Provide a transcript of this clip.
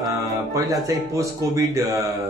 पहिला चाहिँ post covid.